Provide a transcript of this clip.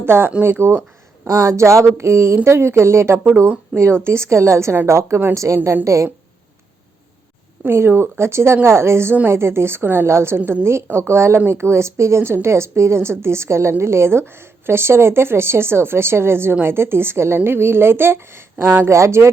మీకు జాబ్కి ఇంటర్వ్యూకి వెళ్ళేటప్పుడు మీరు తీసుకెళ్లాల్సిన డాక్యుమెంట్స్ ఏంటంటే, మీరు ఖచ్చితంగా రెజ్యూమ్ అయితే తీసుకుని వెళ్ళాల్సి ఉంటుంది. ఒకవేళ మీకు ఎక్స్పీరియన్స్ ఉంటే ఎక్స్పీరియన్స్ తీసుకెళ్ళండి, లేదు ఫ్రెషర్ అయితే ఫ్రెషర్ రెజ్యూమ్ అయితే తీసుకెళ్ళండి. వీళ్ళైతే గ్రాడ్యుయేట్.